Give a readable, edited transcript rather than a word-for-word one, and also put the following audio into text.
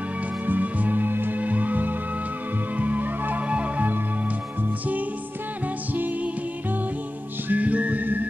小さな白い。